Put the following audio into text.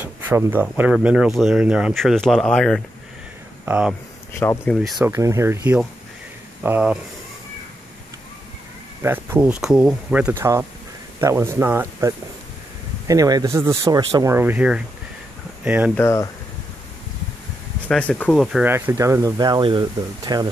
From the whatever minerals that are in there. I'm sure there's a lot of iron. So I'm going to be soaking in here to heal. That pool's cool. We're at the top. That one's not, but anyway, this is the source somewhere over here. And it's nice and cool up here, actually, down in the valley, the town is.